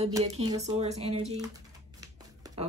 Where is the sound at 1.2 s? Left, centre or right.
Centre.